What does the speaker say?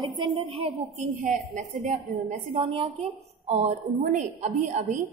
Alexander है वो king है मैसेडोनिया के, और उन्होंने अभी अभी